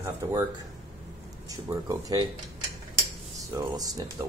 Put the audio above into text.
Have to work. Should work okay. So we'll snip the